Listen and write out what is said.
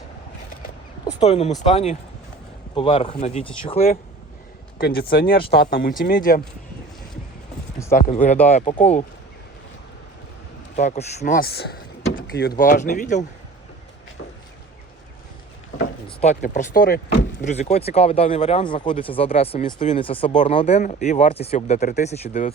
В достойному стані. Поверх надіті чехли, кондиціонер, штатна мультимедіа. Ось так він виглядає по колу. Також у нас такий от багажний відділ. Достатньо просторий. Друзі, кого цікавий даний варіант, знаходиться за адресою місто Вінниця, Соборна 1, і вартість його буде 3900.